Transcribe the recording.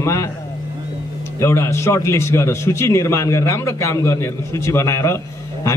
एउटा short list गरेर सूची निर्माण गरेर राम्रो काम गर्नेहरूको सूची बनाएर।